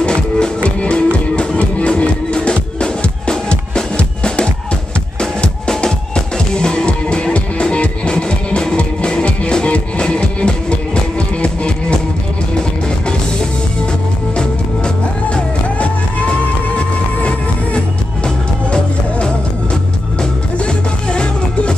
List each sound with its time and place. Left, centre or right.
0.0 s music: centre
18.2 s music: centre